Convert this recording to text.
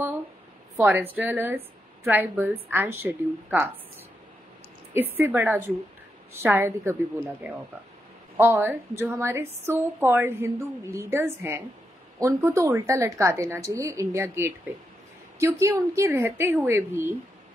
Forest dwellers, tribals and scheduled caste. इससे बड़ा झूठ शायद ही कभी बोला गया होगा। और जो हमारे so called Hindu leaders हैं, उनको तो उल्टा लटका देना चाहिए इंडिया गेट पे, क्योंकि उनके रहते हुए भी।